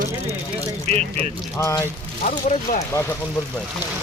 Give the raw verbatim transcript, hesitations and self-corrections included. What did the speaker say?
સાઠ, બાર છપ્પન ભરતભાઈ.